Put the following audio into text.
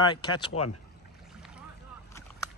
All right, catch one.